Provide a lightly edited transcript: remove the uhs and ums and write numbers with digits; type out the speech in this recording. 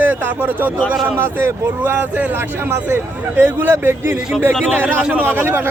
তারপরে 14 গ্রাম আছে, বড়ুয়া আছে, লাকসাম আছে, এগুলো বেগিন বেগিন এরা নোয়াখালী ভাষা।